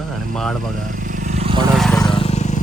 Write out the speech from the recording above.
आणि माड बघा, फणस बघा.